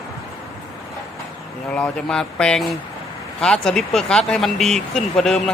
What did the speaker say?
เดี๋ยวเราจะมาแปลง คลัตช์ slipper คลัตช์ให้มันดีขึ้นกว่าเดิมนะ